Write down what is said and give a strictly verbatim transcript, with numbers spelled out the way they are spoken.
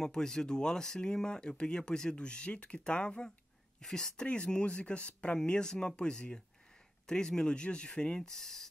Uma poesia do Wallace Lima, eu peguei a poesia do jeito que estava e fiz três músicas para a mesma poesia. Três melodias diferentes,